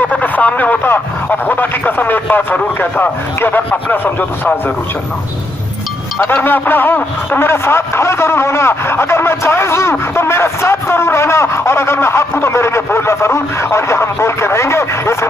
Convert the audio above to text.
लोगों के सामने होता और खुदा की कसम एक बात जरूर कहता कि अगर अपना समझो तो साथ जरूर चलना, अगर मैं अपना हूं तो मेरे साथ खड़े जरूर होना, अगर मैं जायज हूं तो मेरे साथ जरूर रहना, और अगर मैं हक हूं तो मेरे लिए बोलना जरूर। और ये हम बोल के रहेंगे। इस।